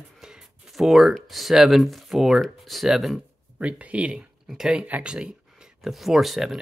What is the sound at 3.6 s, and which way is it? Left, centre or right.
Speech, centre.